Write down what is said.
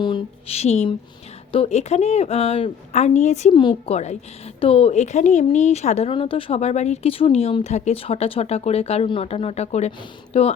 শিম। তো এখানে আর নিয়েছি মুগ কড়াই। তো এখানে এমনি সাধারণত সবার বাড়ির কিছু নিয়ম থাকে, ছটা ছটা করে, কারোর নটা নটা করে। তো।